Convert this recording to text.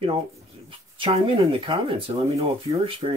You know, chime in in the comments and let me know if your experience.